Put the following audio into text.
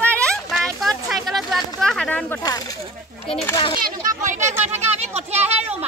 বাইকত চাইকেলত যোৱাটোতো সাধাৰণ কথা। কেনেকুৱা এনেকুৱা পৰিৱেশ হৈ থাকে, আমি কঠীয়াহে ৰুম।